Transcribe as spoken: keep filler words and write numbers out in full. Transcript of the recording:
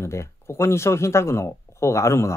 ので、ここに商品タグの方があるもの。